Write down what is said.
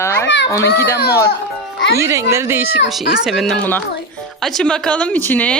Onunki de mor. İyi, renkleri değişikmiş. İyi, sevindim buna. Açın bakalım içini.